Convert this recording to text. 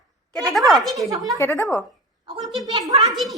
কেটে দেবো, কেটে দেবো। ওগুলো কি পেট ভরা জিনিস?